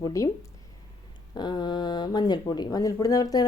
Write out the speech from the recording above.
പൊടിയും മഞ്ഞൾപ്പൊടി. മഞ്ഞൾപ്പൊടി നേരത്തെ.